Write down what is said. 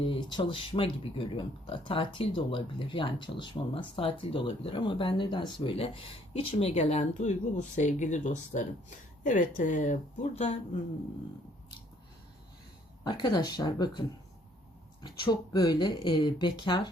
çalışma gibi görüyorum. Tatil de olabilir. Yani çalışma olmaz, tatil de olabilir ama ben nedense böyle içime gelen duygu bu sevgili dostlarım. Evet, burada arkadaşlar bakın, çok böyle bekar.